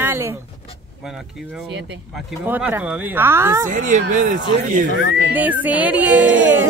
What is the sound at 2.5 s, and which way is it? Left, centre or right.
Speech, centre.